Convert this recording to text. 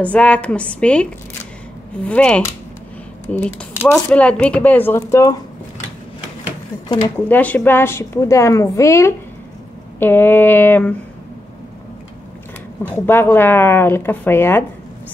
חזק מספיק, ולתפוס ולהדביק בעזרתו את הנקודה שבה השיפוד המוביל מחובר לכף היד.